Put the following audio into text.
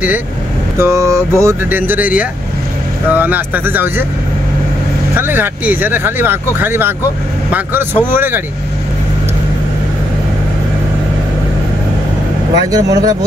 ତ ବହୁତ danger area. ତ ଆମେ ଆସ୍ତେ ଆସ୍ତେ ଯାଉଛେ। ଖାଲି ଘାଟି ସେଟା, ଖାଲି ବାଙ୍କ, ଖାଲି ବାଙ୍କ, ବାଙ୍କରେ ସବୁବେଳେ ଗାଡ଼ି। ଭାଇଙ୍କର ମନ ପୁରା ବହୁତ।